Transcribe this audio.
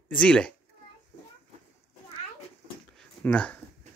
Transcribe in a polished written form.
Zile. Na.